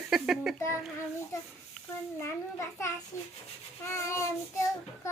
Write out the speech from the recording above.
আমি তো নানুর বাসা আসি। হ্যাঁ, আমি তো।